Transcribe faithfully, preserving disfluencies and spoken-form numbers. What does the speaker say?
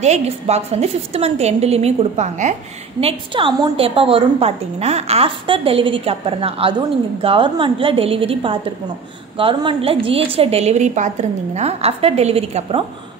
அதே gift box வந்து fifth month எண்டுலேயுமே கொடுப்பாங்க. நெக்ஸ்ட் அமௌண்ட் எப்போ வரும்னு பார்த்தீங்கன்னா ஆஃப்டர் டெலிவரிக்கு அப்புறம் தான். அதுவும் நீங்கள் கவர்மெண்ட்டில் டெலிவரி பார்த்துருக்கணும். கவர்மெண்ட்டில் ஜிஹெச்சில் டெலிவரி பார்த்துருந்தீங்கன்னா ஆஃப்டர் டெலிவரிக்கு அப்புறம்.